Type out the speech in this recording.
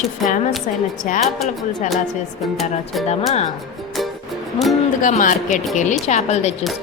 Famous అయిన చేపల పులుసు ఎలా చేసుకుంటారో చూద్దామా. ముందుగా మార్కెట్కి వెళ్ళి చేపలు తెచ్చేసుకుంటాం.